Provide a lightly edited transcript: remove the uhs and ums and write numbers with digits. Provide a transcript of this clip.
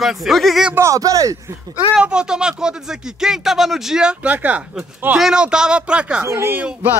O que que... Bom, peraí. Eu vou tomar conta disso aqui. Quem tava no dia, pra cá. Ó, quem não tava, pra cá. Julinho. Vai.